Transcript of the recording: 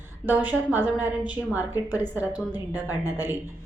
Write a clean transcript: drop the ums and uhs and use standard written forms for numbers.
दहशत माजवणाऱ्यांची मार्केट परिसरातून धिंड काढण्यात आली.